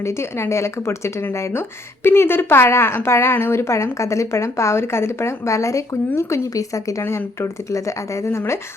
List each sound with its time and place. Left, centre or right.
0.0 s speech: left
2.0 s a woman's voice: left